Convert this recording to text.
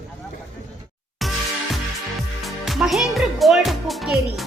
Mahendra gold Hukkeri.